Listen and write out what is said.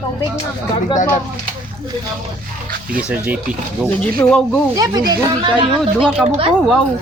Tubig na. Tubig dagat. Sige, Sir JP, go. Sir JP, wow, go. Go, go kayo. Duha ka buko, wow.